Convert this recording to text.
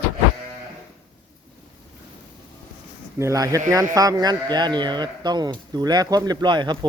นี่ล่ะเฮ็ดงานฟาร์มงานแกะนี่ก็ต้องดูแลความเรียบร้อยครับผม